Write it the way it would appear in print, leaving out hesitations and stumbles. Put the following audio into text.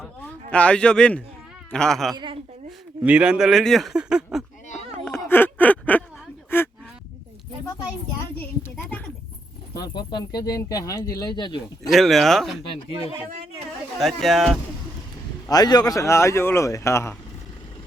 હા, આવજો બેન. હા, મીરાન તો લઈ લ્યો. તાર પપ્પા એમ કે આવજે, એમ કે દાદા કર દે. તાર પપ્પાને કહેજે એને કે હાંજી લઈ જાજો. એટલે હા. કરશનભાઈને ઘીરે. ચાચા આવજો કશન. હા, આવજો. બોલો ભાઈ. હા.